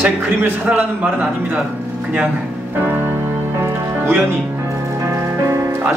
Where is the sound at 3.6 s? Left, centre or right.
Right.